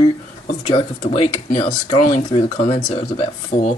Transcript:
Of Joke of the Week. Now, scrolling through the comments, there was about 4.